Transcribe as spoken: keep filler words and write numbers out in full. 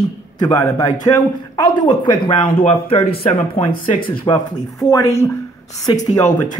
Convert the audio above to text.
Divided by two. I'll do a quick round off. thirty-seven point six is roughly forty. sixty over two.